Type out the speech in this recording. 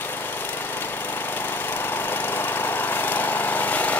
(no speech)